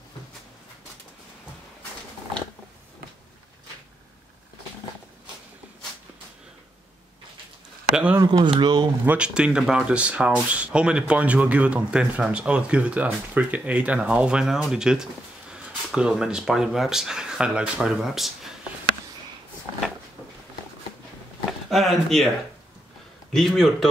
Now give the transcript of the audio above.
Let me know in the comments below what you think about this house. How many points you will give it on 10 frames. I would give it a freaking 8.5 right now, legit. Because of many spider webs. I like spider webs. And yeah, leave me your thoughts.